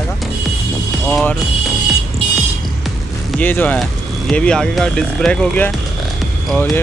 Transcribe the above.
और ये जो है ये भी आगे का डिस्क ब्रेक हो गया है और ये।